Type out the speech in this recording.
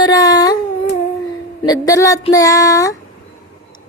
రా, నిద్రలు వస్తున్నాయా?